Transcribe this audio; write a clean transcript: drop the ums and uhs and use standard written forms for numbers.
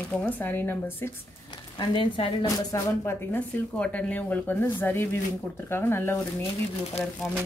Saree number 6. And then saree number 7 பார்த்தீங்கன்னா silk காட்டன்லேயே உங்களுக்கு வந்து ஜரி வீவிங் கொடுத்துருக்காங்க. நல்ல ஒரு navy blue colour.